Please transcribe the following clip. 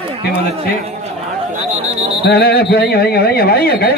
Team வந்துருச்சு. வைங்க வைங்க வைங்க வைங்க.